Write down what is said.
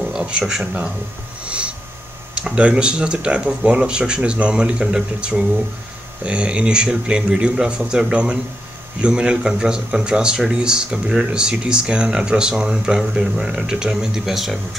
Obstruction ना हो। Diagnosis of the type of bowel obstruction is normally conducted through initial plain radiograph of the abdomen, luminal contrast studies, computer CT scan, ultrasound, and primary determine the best type of